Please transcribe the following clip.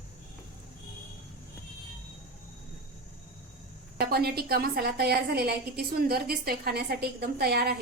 पनीर टिक्का मसाला तयार झालेला आहे. किती सुंदर दिसतोय, खाण्यासाठी एकदम तयार आहे.